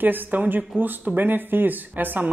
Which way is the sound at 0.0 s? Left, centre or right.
Right.